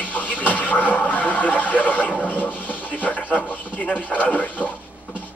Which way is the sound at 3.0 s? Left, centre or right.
Left.